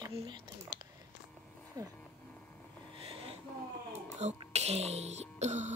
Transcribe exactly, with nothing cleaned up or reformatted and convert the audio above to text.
Okay. Uh.